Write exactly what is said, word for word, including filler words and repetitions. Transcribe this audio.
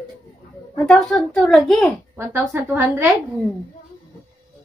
one thousand two lagi. one thousand two hundred? Hmm.